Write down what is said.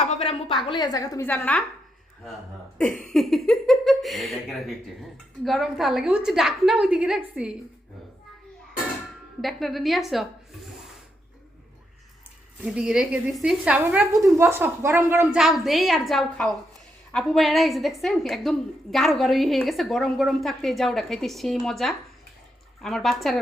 বাবার আম্মু পাগল হয়ে জায়গা, তুমি জানো না? হ্যাঁ হ্যাঁ, এটা রাখি একটু, হ্যাঁ। গরম থাল লাগে হচ্ছে, ডাকনা ওইদিকে রাখছি, ডাকনাটা নিয়ে আসো, এদিকে রেখে দিছি। সাবাবের আব্বু তুমি বসো, গরম গরম যাও দেই আর যাও খাও। আপু ভাইয়েরা এসে দেখছেন একদম গাঢ় গাঢ়ই হয়ে গেছে, গরম গরম থাকতে যাওটা খাইতে সেই মজা। আমার বাচ্চারা।